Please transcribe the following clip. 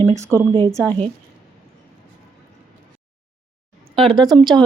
Mix करून घ्यायचं आहे. अर्धा चमचा.